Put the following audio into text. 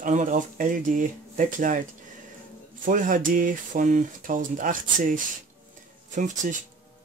Auch nochmal drauf, LED Backlight, Full HD von 1080, 50.